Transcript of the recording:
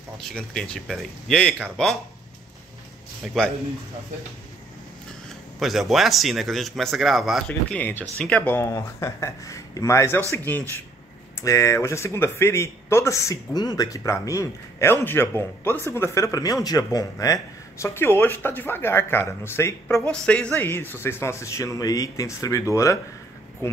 Ó, tá chegando cliente aí, peraí. E aí, cara, bom? Como é que vai? Pois é, o bom é assim, né? Que a gente começa a gravar, chega cliente. Assim que é bom. Mas é o seguinte, hoje é segunda-feira e toda segunda aqui pra mim é um dia bom. Toda segunda-feira pra mim é um dia bom, né? Só que hoje tá devagar, cara. Não sei pra vocês aí, se vocês estão assistindo aí, tem distribuidora com